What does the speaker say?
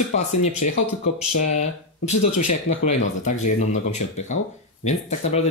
Pasy nie przejechał, tylko przetoczył się jak na hulajnodze, tak, że jedną nogą się odpychał, więc tak naprawdę.